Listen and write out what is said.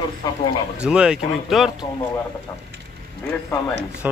Сатып алабыз. Жылы 2004. Без анализ.